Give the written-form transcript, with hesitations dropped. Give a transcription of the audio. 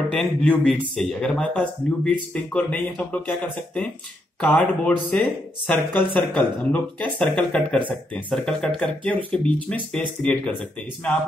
10 blue beads चाहिए। अगर हमारे पास blue beads pink और नहीं है तो हम लोग क्या कर सकते हैं, कार्डबोर्ड से सर्कल सर्कल हम लोग क्या सर्कल कट कर सकते हैं। सर्कल कट करके और उसके बीच में स्पेस क्रिएट कर सकते हैं। इसमें आप